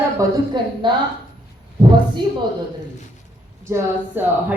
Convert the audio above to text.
ಬದುಕನ್ನ ಹೊಸೀಬಹುದು ಅದರಲ್ಲಿ.